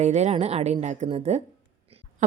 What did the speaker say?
ഇലയിലാണ് അട ഉണ്ടാക്കുന്നത്.